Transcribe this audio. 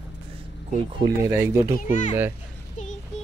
कोई खुल नहीं रहा है, एक दो ठो खुल रहा है।